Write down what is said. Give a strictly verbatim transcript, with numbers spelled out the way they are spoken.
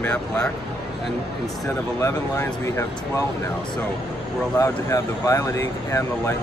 Matte black, and instead of eleven lines, we have twelve now. So we're allowed to have the violet ink and the light.